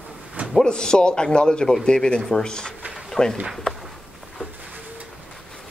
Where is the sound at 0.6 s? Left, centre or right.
Centre.